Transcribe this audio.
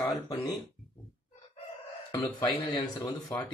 Solve பண்ணி நம்மளுக்கு final answer வந்து 40.